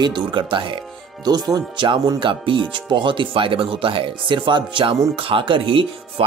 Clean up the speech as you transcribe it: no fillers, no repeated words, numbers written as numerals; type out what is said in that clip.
दूर करता है। दोस्तों, जामुन का बीज बहुत ही फायदेमंद होता है। सिर्फ आप जामुन खाकर ही।